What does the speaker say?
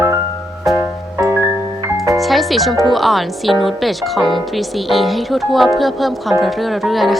ใช้สีชมพูอ่อนสีนูดเบจของ 3CE ให้ทั่วๆ เพื่อเพิ่มความระเรื่อระเรื่อนะ